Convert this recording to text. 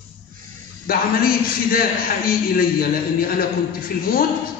ده عملية فداء حقيقي ليا، لأني أنا كنت في الموت.